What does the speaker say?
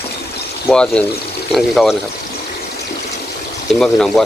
บ่อสิยังคือเก่านะครับ เห็นบ่พี่น้องบ่อ